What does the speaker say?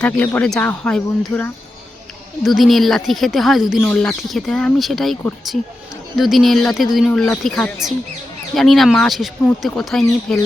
থাকলে পরে যা হয় বন্ধুরা, দুদিন এর লাথি খেতে হয়, দুদিন ওর লাথি খেতে হয়। আমি সেটাই করছি, দুদিন এর লাথি দুদিন ওর লাথি খাচ্ছি। জানি না মা শেষ মুহূর্তে কোথায় নিয়ে ফেলবে।